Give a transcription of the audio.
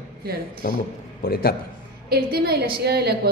Claro. Vamos por etapas. El tema de la llegada del acueducto.